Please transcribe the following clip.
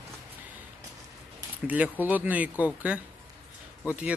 Для холодної ковки от є.